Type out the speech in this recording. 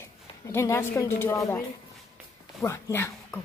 I didn't ask him to do all that. Run now. Go.